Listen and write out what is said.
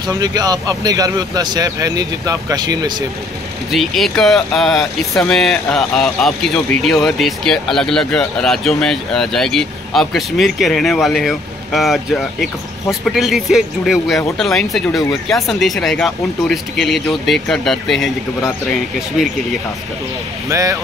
समझो कि आप अपने घर में उतना सेफ है नहीं जितना आप कश्मीर में सेफ हो। जी, एक इस समय आपकी जो वीडियो है देश के अलग अलग राज्यों में जाएगी। आप कश्मीर के रहने वाले हो, एक हॉस्पिटलिटी से जुड़े हुए हैं, होटल लाइन से जुड़े हुए हैं, क्या संदेश रहेगा उन टूरिस्ट के लिए जो देखकर डरते हैं, जो घबराते रहे हैं कश्मीर के लिए खासकर? तो मैं